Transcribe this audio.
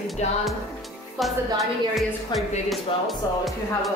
Done. Plus the dining area is quite big as well, so if you have a